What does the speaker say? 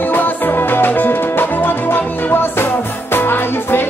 What's up? Are you?